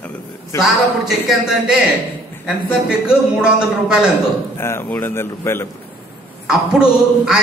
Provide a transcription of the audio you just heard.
Sir అప్పుడు check ఎంత అంటే, ఎంత సార్ చెక్? 300 రూపాయలు ఎంతో. 300 రూపాయలు అప్పుడు. అప్పుడు.